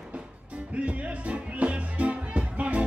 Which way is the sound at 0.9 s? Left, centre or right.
Right.